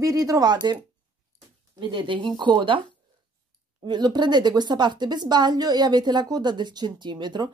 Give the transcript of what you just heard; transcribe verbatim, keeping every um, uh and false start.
Vi ritrovate, vedete, in coda, lo prendete questa parte per sbaglio e avete la coda del centimetro.